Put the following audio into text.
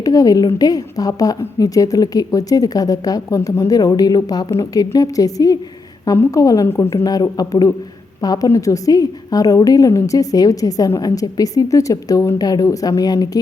లేటుగా వెళ్ళుంటే పాప నీ చేతులకి వచ్చేది కాదక్క. కొంతమంది రౌడీలు పాపను కిడ్నాప్ చేసి అమ్ముకోవాలనుకుంటున్నారు. అప్పుడు పాపను చూసి ఆ రౌడీల నుంచి సేవ్ చేశాను అని చెప్పి సిద్ధు చెప్తూ ఉంటాడు. సమయానికి.